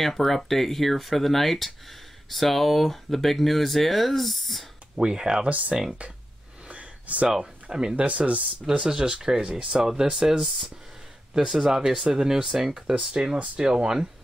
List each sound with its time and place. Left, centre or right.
0.0 s speech: centre
4.9 s speech: centre
5.5 s speech: right
6.7 s a sound: right
7.7 s speech: right
8.7 s speech: right
9.4 s speech: right
9.8 s speech: centre
11.3 s speech: centre
13.1 s speech: right